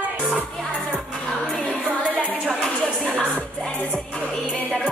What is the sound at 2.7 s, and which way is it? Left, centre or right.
Music, centre.